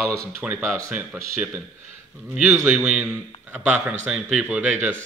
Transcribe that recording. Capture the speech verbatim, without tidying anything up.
and twenty-five cents for shipping. Usually when I buy from the same people, they just